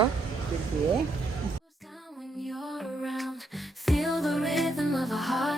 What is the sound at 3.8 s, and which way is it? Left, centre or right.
Music, centre.